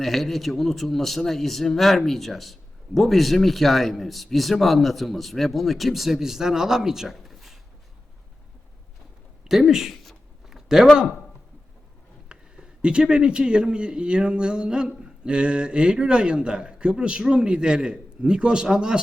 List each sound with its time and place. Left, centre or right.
0.0 s a man's voice: centre
9.5 s speech: centre
10.0 s a sound: centre
12.3 s speech: centre